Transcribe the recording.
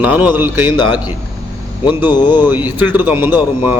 ನಾನು ಅದರಲ್ಲಿ ಕೈಯಿಂದ ಹಾಕಿ ಒಂದು ಈ ಫಿಲ್ಟ್ರ್ ತೊಗೊಂಬಂದು ಅವರು.